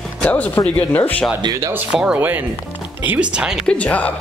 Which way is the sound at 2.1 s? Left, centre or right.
Right.